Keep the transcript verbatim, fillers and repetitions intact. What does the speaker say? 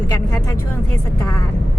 กันค่ะถ้าช่วงเทศกาล